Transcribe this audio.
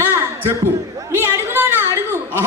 చెప్పు. నీ అడుగులో నా అడుగు.